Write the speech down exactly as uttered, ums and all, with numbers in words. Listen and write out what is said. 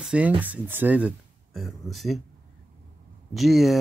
Things it says that, uh, you see, G.